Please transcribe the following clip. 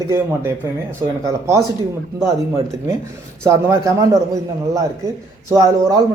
எடுத்துக்கவே மாட்டேன் எப்பயுமே. ஸோ எனக்கு அதில் பாசிட்டிவ் மட்டும்தான் அதிகமாக எடுத்துக்குவேன். ஸோ அந்த மாதிரி கமெண்ட் வரும்போது இன்னும் நல்லா இருக்குது. ஸோ அதில் ஒரு ஆள்.